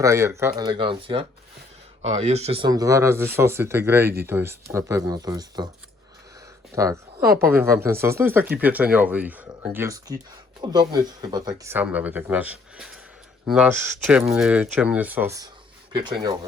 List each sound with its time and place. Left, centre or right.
0.0 s speech: centre
6.7 s speech: centre